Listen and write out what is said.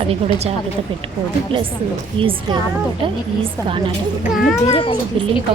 అవి కూడా జాగ్రత్త పెట్టుకోవద్దు. ప్లస్ యూజ్ లేదనమాట, యూజ్ కానాటి వేరే వాళ్ళు బిల్లింగ్.